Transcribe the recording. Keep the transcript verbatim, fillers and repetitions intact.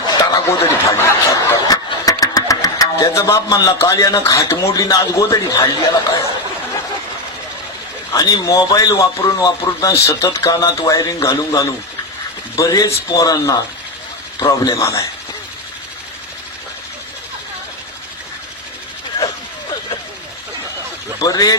तारा गोदडी फाडली. त्याचा बाप म्हणला, काल यानं खाट मोडली ना आज गोदडी फाडली, याला काय? आणि मोबाईल वापरून वापरून सतत कानात वायरिंग घालून घालून बरेच पोरांना प्रॉब्लेम आलाय. बरेच.